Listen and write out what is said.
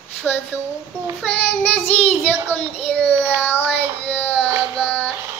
فذوقوا فلن نزيدكم إلا عذابا.